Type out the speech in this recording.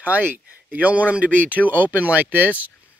Tight. You don't want them to be too open like this.